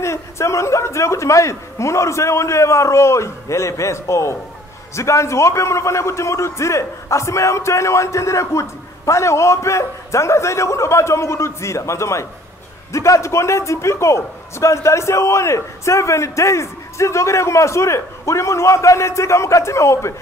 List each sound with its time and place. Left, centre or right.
0.0 s a man's voice: left